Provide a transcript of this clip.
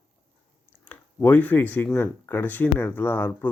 Wifi signal கடைசி நேரத்தில் அற்புதம்.